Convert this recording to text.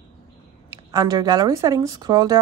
Under Gallery Settings, scroll down.